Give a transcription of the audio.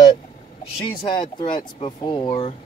She's had threats before.